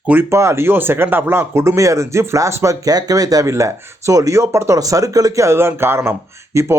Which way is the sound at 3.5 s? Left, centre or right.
Right.